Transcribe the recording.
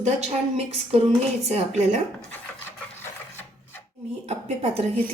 छान मिक्स करून घ्यायचं आहे आपल्याला. मी अप्पे पात्र घेतलं.